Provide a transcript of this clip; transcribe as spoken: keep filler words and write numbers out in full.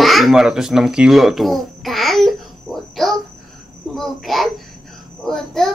lima ratus enam kilo tuh. Bukan untuk bukan untuk.